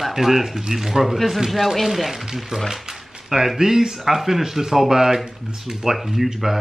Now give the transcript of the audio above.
That way. It is, because you eat more of it. Because there's no ending. That's right. All right, these, I finished this whole bag. This was like a huge bag.